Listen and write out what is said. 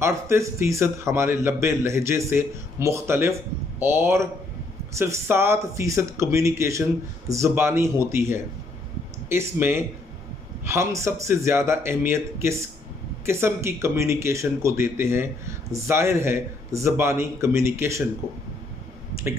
38% हमारे लब लहजे से मुख्तलिफ और सिर्फ 7% कम्युनिकेशन ज़ुबानी होती है। इसमें हम सबसे ज़्यादा अहमियत किस किस्म की कम्युनिकेशन को देते हैं? ज़ाहिर है, ज़बानी कम्युनिकेशन को। एक।